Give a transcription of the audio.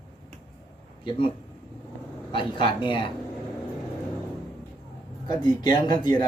เก็บมัน ปลาขี้ขาดเนี่ย คันสีแกงคันสี